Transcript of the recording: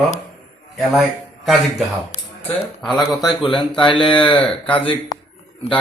এলাই কাজিক দেখাও। ভালা কথাই কইলেন, তাইলে কাজিক।